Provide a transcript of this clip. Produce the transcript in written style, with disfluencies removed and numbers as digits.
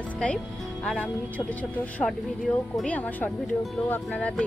Subscribe. আর আমি ছোট ছোট শর্ট ভিডিও করি, আমার শর্ট ভিডিওগুলো আপনারা।